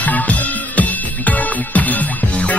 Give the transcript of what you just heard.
(no speech)